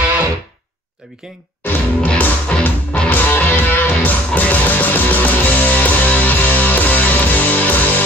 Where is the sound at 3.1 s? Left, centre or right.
Left.